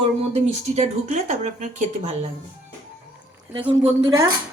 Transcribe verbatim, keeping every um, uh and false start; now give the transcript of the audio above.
ওর মধ্যে মিষ্টিটা ঢুকলে তারপরে আপনার খেতে ভালো লাগবে। দেখুন বন্ধুরা।